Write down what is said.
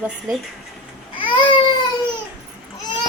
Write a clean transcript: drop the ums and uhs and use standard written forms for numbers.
बसलेत.